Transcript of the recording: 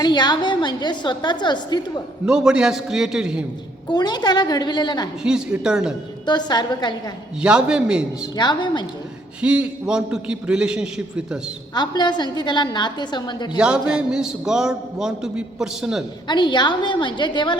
आणि यावे म्हणजे स्वतःचं अस्तित्व. Nobody has created him. कोणी त्याला घडविलेलं नाही. He is eternal. तो सार्वकालिक आहे. Yahweh means यावे म्हणजे He want to keep relationship with us. आपल्या संगती त्याला नातेसंबंध ठेवायचे आहे. Yahweh means God want to be personal. आणि यावे म्हणजे देवाला.